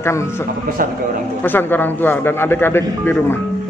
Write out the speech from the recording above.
Apa pesan ke orang tua? Pesan ke orang tua dan adik-adik di rumah.